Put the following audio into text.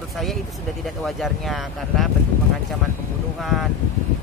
Menurut saya itu sudah tidak wajarnya karena bentuk pengancaman pembunuhan.